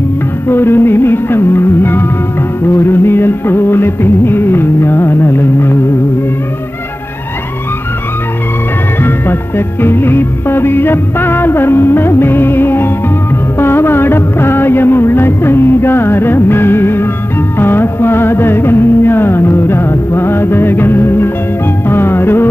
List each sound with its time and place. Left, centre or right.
0.5 s music: left
9.0 s music: left
13.6 s music of bollywood: left
17.6 s music: left